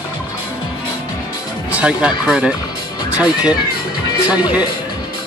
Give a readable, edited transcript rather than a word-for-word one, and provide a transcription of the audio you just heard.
Take that credit. Take it. Take it.